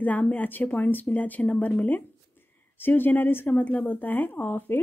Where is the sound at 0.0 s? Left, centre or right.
Left.